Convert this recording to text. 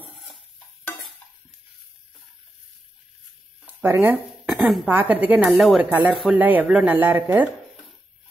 பாருங்க, பார்க்கறதுக்கே நல்ல ஒரு கலர்ஃபுல்லாக எவ்வளோ நல்லா இருக்கு.